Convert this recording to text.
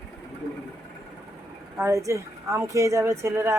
আর এই যে আম খেয়ে যাবে ছেলেরা।